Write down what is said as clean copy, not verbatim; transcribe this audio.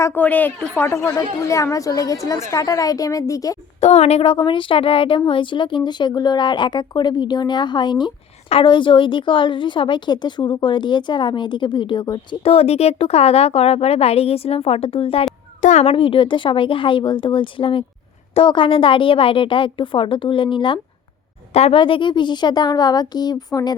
করে একটু photo photo তুলে আমরা চলে গেছিলাম স্টার্টার আইটেমের দিকে। তো অনেক রকমেরই স্টার্টার আইটেম হয়েছিল, কিন্তু সেগুলোর আর এক এক করে ভিডিও নেওয়া হয়নি। আর ওই যে ওইদিকে অলরেডি সবাই খেতে শুরু করে দিয়েছে, আর আমি এদিকে ভিডিও করছি। তো ওদিকে একটু খাওয়া দাওয়া করার পরে বাইরে গিয়েছিলাম ফটো তুলতে। আর তো আমার ভিডিওতে সবাইকে হাই বলতে বলছিলাম। তো ওখানে দাঁড়িয়ে বাইরেটা একটু ফটো তুলে নিলাম। তারপরে দেখি পিসির সাথে আমার বাবা কি ফোনে।